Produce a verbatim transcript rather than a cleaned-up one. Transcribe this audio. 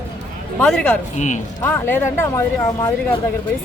మాదిరి గారు. ఉమ్. ఆ, లేదంటే ఆ మాదిరి ఆ మాదిరి గారి దగ్గర పోయి.